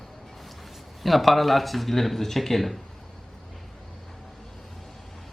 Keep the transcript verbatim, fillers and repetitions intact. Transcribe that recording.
Yine paralel çizgilerimizi çekelim.